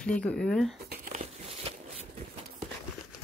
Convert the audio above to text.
Pflegeöl.